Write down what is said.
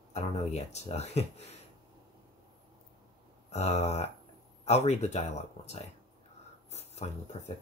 I don't know yet. I'll read the dialogue once I find the perfect.